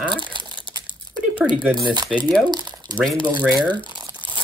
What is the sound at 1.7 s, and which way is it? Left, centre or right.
Speech, centre.